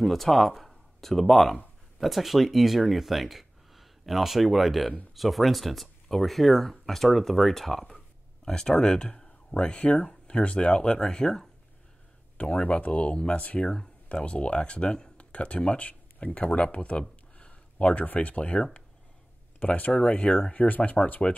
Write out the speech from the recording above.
From the top to the bottom. That's actually easier than you think. And I'll show you what I did. So for instance, over here, I started at the very top. I started right here. Here's the outlet right here. Don't worry about the little mess here. That was a little accident. Cut too much. I can cover it up with a larger faceplate here. But I started right here. Here's my smart switch.